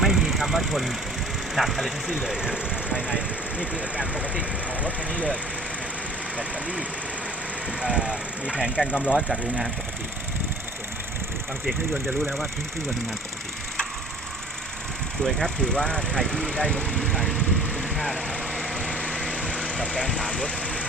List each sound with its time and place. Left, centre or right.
0.0 s vehicle: centre
1.5 s speech: centre
2.0 s speech: centre; by 4.9 s right
6.3 s speech: right
9.0 s speech: left
15.2 s speech: centre
15.4 s speech: left
16.7 s speech: right
17.3 s vehicle: right
19.1 s lawn mower: right